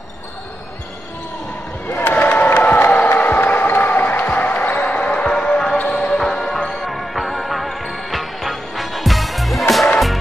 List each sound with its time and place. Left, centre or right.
2.0 s crowd: left
3.4 s music: left
4.6 s basketball bounce: left
4.8 s basketball bounce: left
5.2 s music: centre
5.9 s basketball bounce: left
6.1 s music: centre